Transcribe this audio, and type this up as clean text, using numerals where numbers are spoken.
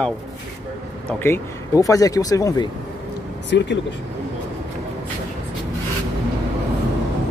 Tá ok? Eu vou fazer aqui, vocês vão ver. Segura aqui, Lucas.